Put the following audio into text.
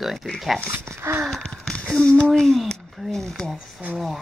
Going through the cat. Good morning, Princess Flap.